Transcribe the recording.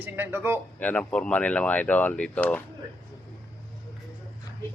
Ng dugo. Yan ang forma nila mga idol dito.